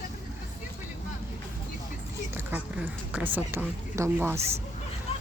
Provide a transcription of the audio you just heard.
Така красота Донбас.